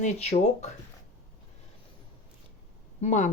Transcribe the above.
Чесничок.